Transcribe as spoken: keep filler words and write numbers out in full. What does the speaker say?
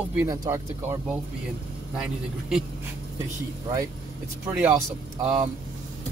Be in Antarctica or both be in ninety degree heat, right? It's pretty awesome. Um,